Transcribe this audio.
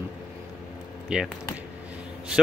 Yeah. So.